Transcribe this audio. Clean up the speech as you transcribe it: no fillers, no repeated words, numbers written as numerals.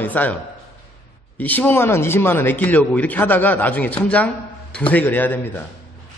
원이 싸요. 이 15만원, 20만원 아끼려고 이렇게 하다가 나중에 천장 도색을 해야 됩니다.